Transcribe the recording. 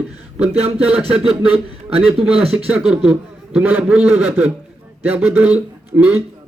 पण ते आमच्या लक्षात येत नाही आणि तुम्हाला शिक्षा करतो, तुम्हाला बोललं जातं. त्याबद्दल मी.